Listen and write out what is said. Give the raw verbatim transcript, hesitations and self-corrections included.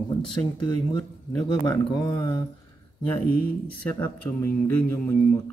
Vẫn xanh tươi mướt. Nếu các bạn có nhã ý set up cho mình, riêng cho mình một.